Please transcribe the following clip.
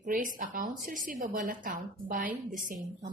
Decreased accounts receivable account by the same amount.